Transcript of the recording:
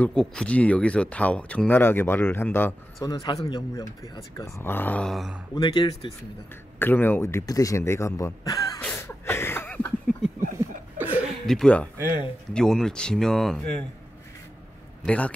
꼭 굳이 여기서 다 적나라하게 말을 한다. 저는 4승 0무 0패 아직까지. 아, 오늘 깨질 수도 있습니다. 그러면 리프 대신에 내가 한번. 리프야, 예. 네 오늘 지면 예. 내가.